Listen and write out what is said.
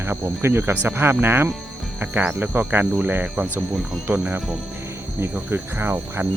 นะครับผมขึ้นอยู่กับสภาพน้ำอากาศแล้วก็การดูแลความสมบูรณ์ของต้นนะครับผม นี่ก็คือข้าวพันธุ์